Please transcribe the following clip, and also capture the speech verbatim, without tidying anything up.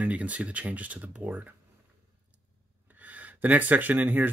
And you can see the changes to the board. The next section in here is